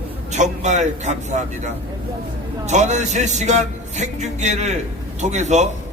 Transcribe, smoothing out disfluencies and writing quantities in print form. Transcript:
정말 감사합니다. 저는 실시간 생중계를 통해서.